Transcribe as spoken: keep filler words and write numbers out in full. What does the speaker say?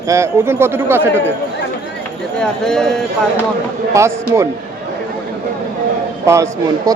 হ্যাঁ, ওজন কতটুকু আছে এটাতে? এটাতে আছে পাঁচ মণ। পাঁচ মন, পাঁচ মন। কত?